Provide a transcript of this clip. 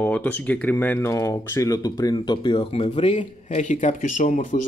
Το συγκεκριμένο ξύλο του πρίνου το οποίο έχουμε βρει. Έχει κάποιους όμορφους